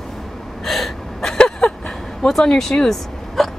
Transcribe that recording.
What's on your shoes?